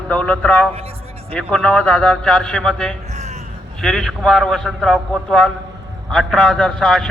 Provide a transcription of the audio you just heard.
दौलतराव 89,400 मते. शिरीष कुमार वसंतराव कोतवाल 18,600.